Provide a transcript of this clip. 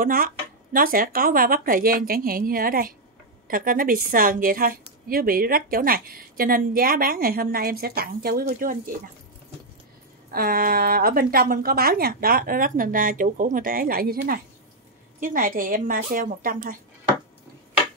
Nó sẽ có va vấp thời gian, chẳng hạn như ở đây. Thật ra nó bị sờn vậy thôi, chứ bị rách chỗ này. Cho nên giá bán ngày hôm nay em sẽ tặng cho quý cô chú anh chị nè. Ở bên trong mình có báo nha. Đó, rách nên chủ cũ người ta ấy lại như thế này. Chiếc này thì em sale 100 thôi.